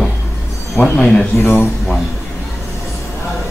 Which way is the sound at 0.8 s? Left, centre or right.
Left.